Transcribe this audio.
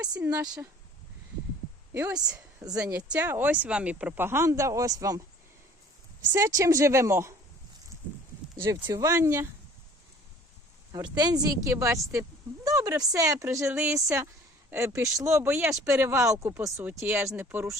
Осінь наша. І ось заняття, ось вам і пропаганда, ось вам все, чим живемо. Живцювання, гортензійки, бачите, добре, все, прижилися, пішло, бо я ж перевалку, по суті, я ж не порушаю.